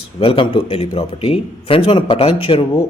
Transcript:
Welcome to Eli Property. Friends, మన పటాన్ చెరువు.